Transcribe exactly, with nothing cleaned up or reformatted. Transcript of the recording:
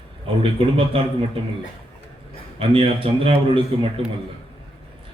அவருடைய குடும்பத்தாருக்கு மட்டுமல்ல, அன்னியார் சந்திரா அவர்களுக்கு மட்டுமல்ல.